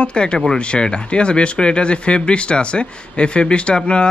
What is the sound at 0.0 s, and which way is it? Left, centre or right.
Speech, left.